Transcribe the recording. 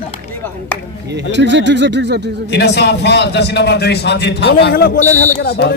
ठिक छ, ठिक छ, ठिक छ, ठिक छ। तिन सफल जर्सी नम्बर 2 सञ्जीव थापा। बोलेर खेल, बोलेर खेल केटा, बोलेर।